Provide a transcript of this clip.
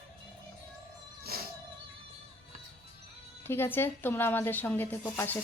ঠিক আছে, তোমরা আমাদের সঙ্গে থেকো, পাশে।